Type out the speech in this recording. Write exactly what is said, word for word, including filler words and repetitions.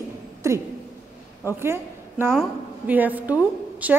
three. Okay, now we have to check.